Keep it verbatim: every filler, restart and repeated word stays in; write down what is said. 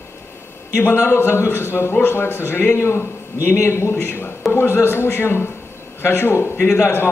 Ибо народ, забывший свое прошлое, к сожалению, не имеет будущего. Пользуясь случаем, хочу передать вам.